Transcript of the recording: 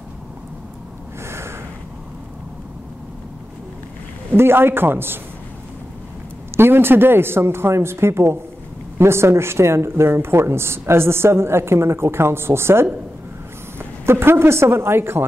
The icons. Even today, sometimes people misunderstand their importance. As the Seventh Ecumenical Council said, the purpose of an icon